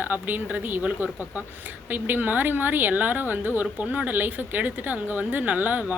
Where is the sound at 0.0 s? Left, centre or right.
Right.